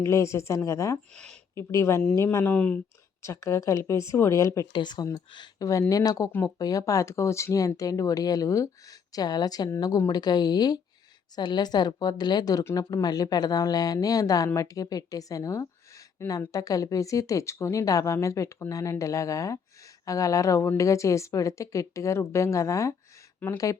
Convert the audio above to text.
వేసేసాను కదా. ఇప్పుడు ఇవన్నీ మనం చక్కగా కలిపేసి వడియాలు పెట్టేసుకుందాం. ఇవన్నీ నాకు ఒక 30 25 వచ్చినాయి అంతే అండి వడియాలు. చాలా చిన్న గుమ్మడికాయ. సర్లే సరిపోద్దిలే, దొరికినప్పుడు మళ్ళీ పెడదాంలే అని దాన్ని మట్టికే పెట్టేశాను. నేను అంతా కలిపేసి తెచ్చుకొని డాబా మీద పెట్టుకున్నానండి. ఇలాగా అది అలా రౌండ్గా చేసి పెడితే గట్టిగా రుబ్బాం కదా, మనకి అవి.